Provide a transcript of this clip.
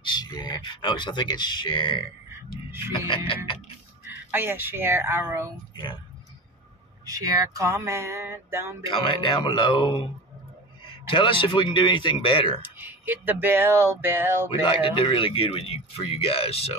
Share. Oh, I think it's share. Share. Oh yeah, share arrow. Yeah. Share, comment down below. Comment down below. Tell us if we can do anything better. Hit the bell, bell, bell. We'd like to do really good with you for you guys. So.